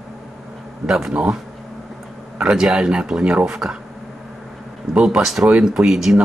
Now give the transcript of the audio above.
Давно. Радиальная планировка. Был построен по единому.